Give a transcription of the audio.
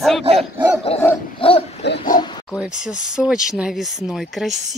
Супер! Какое все сочное весной, красиво.